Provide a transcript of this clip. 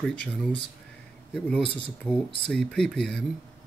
Discrete channels. It will also support CPPM.